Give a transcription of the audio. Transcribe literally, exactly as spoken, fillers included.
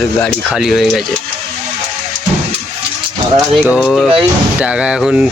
গাড়ি খালি হয়ে গেছে। তো টাকা এখন।